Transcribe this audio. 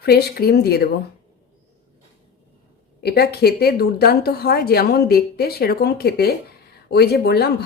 Fresh cream দিয়ে দেবো। এটা খেতে দুর্দান্ত হয়, যেমন দেখতে সেরকম খেতে। ওই যে বললাম।